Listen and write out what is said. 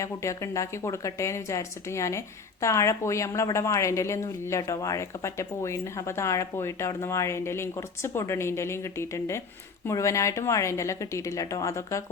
കുട്ടികൾക്ക് ഉണ്ടാക്കി കൊടുക്കട്ടെ എന്ന് വിചാരിച്ചിട്ട് ഞാൻ താഴെ പോയി. നമ്മളവിടെ വാഴേന്റെ ഇലയൊന്നും ഇല്ല കേട്ടോ, വാഴയൊക്കെ പറ്റ പോയിന്. അപ്പോൾ താഴെ പോയിട്ട് അവിടുന്ന് വാഴേന്റെ ഇലയും കുറച്ച് പൊടണീന്റെ ഇലയും കിട്ടിയിട്ടുണ്ട്. മുഴുവനായിട്ടും വാഴേന്റെ ഇല കിട്ടിയിട്ടില്ല കേട്ടോ. അതൊക്കെ.